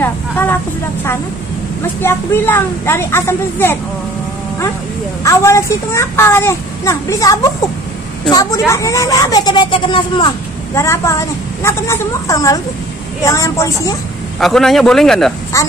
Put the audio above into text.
Kalau aku sudah ke sana, mesti aku bilang dari A sampai Z. Oh, hah? Iya. Awal situ ngapa katanya? Nah, beli sabu. Ya. Sabu di mana? Nah, bete-bete kena semua. Gara apa katanya? Nah, kena semua kalau nggak tuh. Yang polisinya. Aku nanya boleh nggak nda? Sana.